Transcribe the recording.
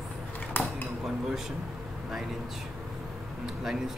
conversion, 9 inch